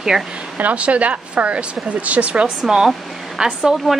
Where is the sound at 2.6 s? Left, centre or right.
Centre.